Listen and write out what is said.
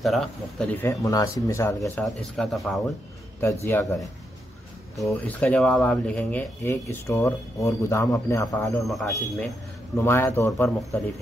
तरह मुख्तलिफ है। मुनासिब मिसाल के साथ इसका तफ़ावुत तज्ज़िया करें। तो इसका जवाब आप लिखेंगे, एक स्टोर और गोदाम अपने अफ़आल और मकासिद में नुमाया तौर पर मुख्तलिफ।